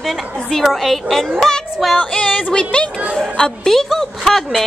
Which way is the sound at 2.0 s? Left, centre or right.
Left.